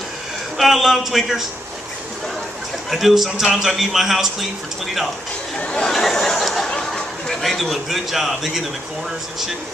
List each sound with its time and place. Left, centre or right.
0.6 s a man's voice: centre
2.9 s a man's voice: centre
5.6 s speech: centre
5.9 s a sound: centre
6.9 s a man's voice: centre